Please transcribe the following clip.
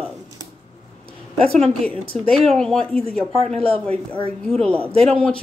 That's what I'm getting to. They don't want either your partner love or you to love. They don't want you.